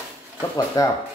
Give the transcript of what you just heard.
rất là cao.